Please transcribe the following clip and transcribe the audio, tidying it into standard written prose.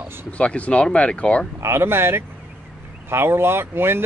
Looks like it's an automatic car. Automatic. Power lock window.